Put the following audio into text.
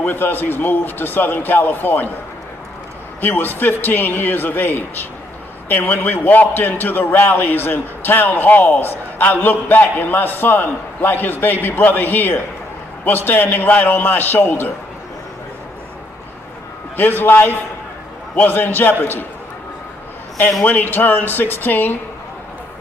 With us, he's moved to Southern California. He was 15 years of age. And when we walked into the rallies and town halls, I looked back and my son, like his baby brother here, was standing right on my shoulder. His life was in jeopardy. And when he turned 16,